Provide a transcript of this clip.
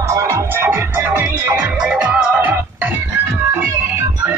(no speech)